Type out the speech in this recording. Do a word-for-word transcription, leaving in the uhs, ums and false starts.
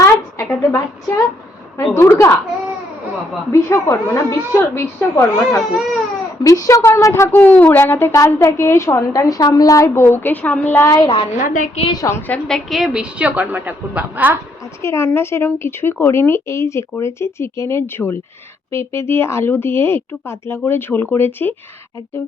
এক হাতে বাচ্চা, মানে দুর্গা, বিশ্বকর্মা না বিশ্ব বিশ্বকর্মা ঠাকুর, বিশ্বকর্মা ঠাকুর এক হাতে কাজ দেখে, সন্তান সামলায়, বউকে সামলায়, রান্না দেখে, সংসার দেখে, বিশ্বকর্মা ঠাকুর বাবা। আজকে রান্না সেরকম কিছুই করিনি, এই যে করেছি চিকেনের ঝোল, পেঁপে দিয়ে আলু দিয়ে একটু পাতলা করে ঝোল করেছি একদম।